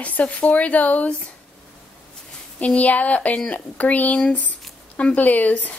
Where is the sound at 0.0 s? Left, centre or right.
Left.